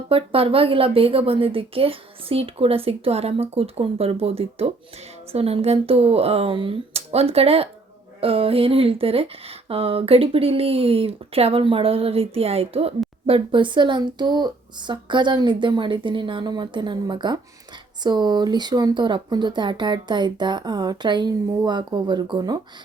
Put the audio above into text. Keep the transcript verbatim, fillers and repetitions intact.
But ಪರವಾಗಿಲ್ಲ, ಬೇಗ ಬಂದಿದ್ದಕ್ಕೆ ಸೀಟ್ ಕೂಡ ಸಿಕ್ತು, ಆರಾಮಾಗಿ ಕೂತ್ಕೊಂಡು ಬರ್ಬೋದಿತ್ತು. ಸೊ ನನಗಂತೂ ಒಂದು ಕಡೆ ಏನು ಹೇಳ್ತಾರೆ, ಗಡಿಬಿಡಿಲಿ ಟ್ರಾವೆಲ್ ಮಾಡೋ ರೀತಿ ಆಯಿತು. ಬಟ್ ಬಸ್ಸಲ್ಲಂತೂ ಸಖತ್ತಾಗಿ ನಿದ್ದೆ ಮಾಡಿದ್ದೀನಿ ನಾನು ಮತ್ತು ನನ್ನ ಮಗ. ಸೊ ಲಿಶು ಅಂತೂ ಅವ್ರ ಅಪ್ಪನ ಜೊತೆ ಆಟ ಆಡ್ತಾ ಇದ್ದ ಟ್ರೈನ್ ಮೂವ್ ಆಗೋವರೆಗೂ.